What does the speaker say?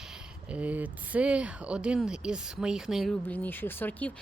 Це один із моїх найулюбленіших сортів.